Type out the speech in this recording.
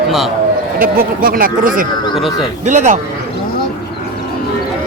না। এটা বকনা ক্রোসের। ক্রোসের। দিলে দাও।